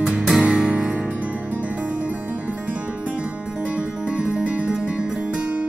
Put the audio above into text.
(no speech)